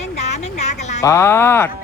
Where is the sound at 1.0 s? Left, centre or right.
Centre.